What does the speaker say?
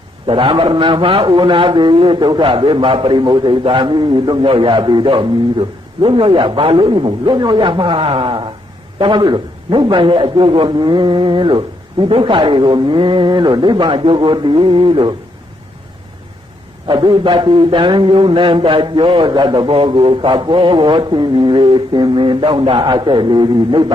ဇရာမရဏမအိုနာသေယေဒုက္ခဘေမပရိမုစိတာမိလွတ်မြောက်ရပေတော့မည်တို့လွတ်မြောက်ရဘာလို့ဤမို့လွတ်မြောက်ရမှာဒါမှမလို့နိဗ္ဗာန်ရဲ့အကျိုးကိုမြင်လို့ဒီဒုက္ခတွေကိုမြင်လို့နိဗ္ဗာန်အကျိုးကိုသိလို့အဘိပတိတံယုံနန္တကြောဇတ်သဘောကိုခပေါ်ပေါ်ထင်မြင်၍ခင်မင်တောင့်တအခဲ့လေသည်နိဗ္ဗာန်။